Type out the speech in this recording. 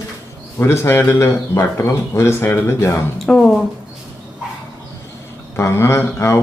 ഒരു സൈഡിൽ ബട്ടറും ഒരു സൈഡിൽ ജാമും. ഓ. അപ്പം അങ്ങനെ.